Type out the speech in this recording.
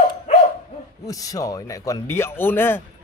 Úi giời, lại còn điệu nữa.